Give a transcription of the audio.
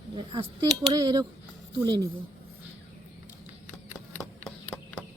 আস্তে করে এরকম তুলে নেব।